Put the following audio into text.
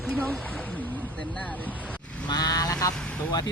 พี่น้องเต็มหน้าเลย มาแล้วครับ ตัวที่